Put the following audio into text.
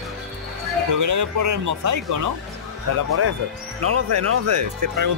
Yo creo que es por el mosaico, ¿no? ¿Será por eso? No lo sé, no lo sé.